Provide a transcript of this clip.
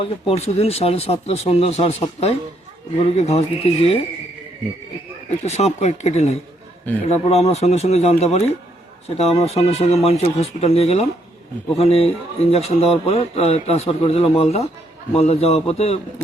পরশু দিন 7:30, সন্ধ্যা 7:30টায় গরুকে ঘাস দিতে গিয়ে একটা সাপ কেটে নেয়। তারপর আমরা সঙ্গে সঙ্গে জানতে পারি, সেটা আমরা সঙ্গে সঙ্গে মানিকচক হসপিটাল নিয়ে গেলাম। ওখানে ইঞ্জেকশন দেওয়ার পরে ট্রান্সফার করে দিলাম মালদা। মালদা যাওয়ার পথে।